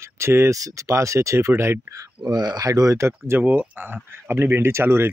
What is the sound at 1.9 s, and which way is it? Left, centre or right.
Speech, right.